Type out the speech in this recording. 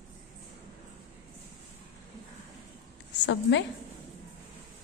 सब में।